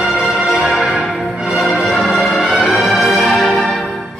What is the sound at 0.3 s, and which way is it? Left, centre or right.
Music, centre.